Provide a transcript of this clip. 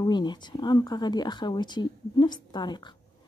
عوينات. غنبقى غادي اخواتي بنفس الطريقة.